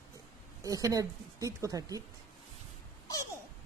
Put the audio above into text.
এখানে টিথ কোথায়? টিথ।